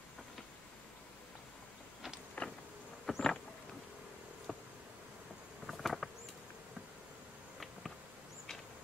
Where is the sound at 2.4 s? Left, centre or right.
Left.